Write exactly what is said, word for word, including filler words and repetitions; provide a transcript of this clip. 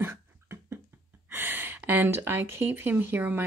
And I keep him here on my